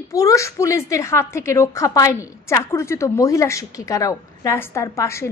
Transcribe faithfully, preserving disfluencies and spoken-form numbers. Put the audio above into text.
পুরুষ পুলিশদের হাত থেকে রক্ষা পায়নি চাকরিচ্যুত মহিলা শিক্ষিকারাও। রাস্তার পাশে।